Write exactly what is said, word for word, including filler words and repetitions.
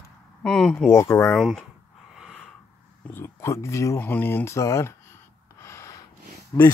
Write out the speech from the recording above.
Mm, walk around. There's a quick view on the inside.